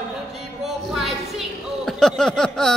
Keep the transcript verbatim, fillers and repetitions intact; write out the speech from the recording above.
Three, four, five, six.